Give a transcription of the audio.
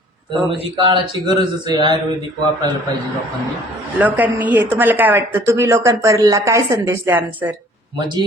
तर म्हणजे काळाची गरजच आहे, आयुर्वेदिक वापरायला पाहिजे लोकांनी. लोकांनी हे तुम्हाला काय वाटतं, तुम्ही लोकांपर्यंत काय संदेश द्याल सर? म्हणजे.